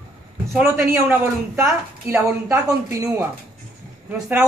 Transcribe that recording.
Solo tenía una voluntad y la voluntad continúa. Nuestra